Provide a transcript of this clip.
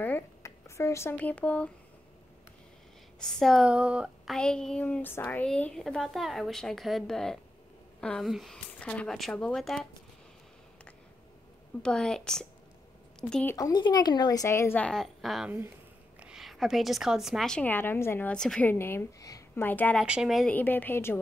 Work for some people. So I'm sorry about that. I wish I could, but kind of have trouble with that. But the only thing I can really say is that our page is called Smashing Atoms. I know that's a weird name. My dad actually made the eBay page a